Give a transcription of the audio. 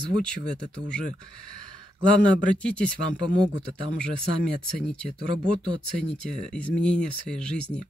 Озвучивает это уже. Главное, обратитесь, вам помогут, а там уже сами оцените эту работу, оцените изменения в своей жизни.